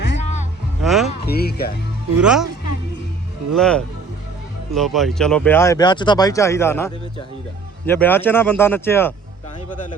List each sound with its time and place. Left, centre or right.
0.2 s music: centre
0.8 s music: centre
1.2 s speech: left
2.1 s speech: centre
3.5 s speech: centre